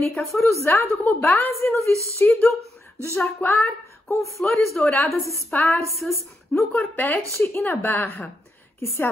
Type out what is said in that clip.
For usado como base no vestido de jacquard com flores douradas esparsas no corpete e na barra, que se